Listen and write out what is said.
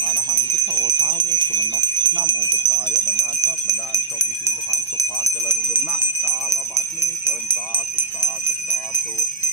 อะระหัง พุทโธ ท้าวเวสสุวรรณโณ นะโมพุทธายะ บันดาลทรัพย์บันดาลโชค มีความสุขความเจริญรุ่งเรือง ณ กาลบัดนี้เทอญ สาธุ สาธุ สาธุ